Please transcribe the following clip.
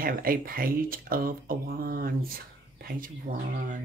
Have a Page of Wands. Page of Wands.